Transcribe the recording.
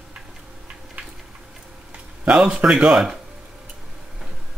That looks pretty good.